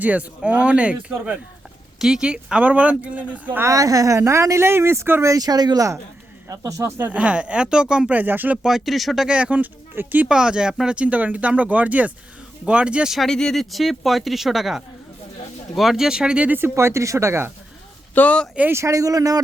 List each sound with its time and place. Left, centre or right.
0.0 s speech: centre
3.7 s a woman's voice: right
4.2 s speech: right
5.4 s speech: right
6.5 s a woman's voice: right
7.0 s speech: centre
8.2 s speech: right
8.6 s speech: centre
9.3 s speech: centre
10.2 s speech: centre
13.1 s speech: centre
16.6 s speech: right
18.1 s speech: left
18.7 s speech: right